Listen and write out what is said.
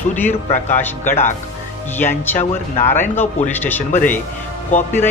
सुधीर प्रकाश गडाख यांच्यावर नारायणगाव पोलीस स्टेशनमध्ये कॉपीराईट.